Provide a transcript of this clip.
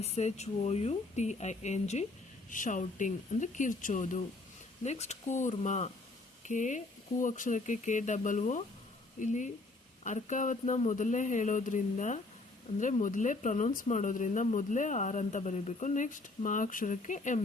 SHOUTING, shouting ಅಂದರೆ ಕಿರ್ಚೋದು. Next kurma. K, ಕು ಅಕ್ಷರಕ್ಕೆ KOO. ಇಲ್ಲಿ ಅರ್ಕಾವತ್ನ ಮೊದಲೇ ಹೇಳೋದ್ರಿಂದ, ಅಂದರೆ ಮೊದಲೇ ಪ್ರೊನೌನ್ಸ್ ಮಾಡೋದ್ರಿಂದ ಮೊದಲೇ ಆರ್ ಅಂತ ಬರೀಬೇಕು. ನೆಕ್ಸ್ಟ್ ಮಾ ಅಕ್ಷರಕ್ಕೆ.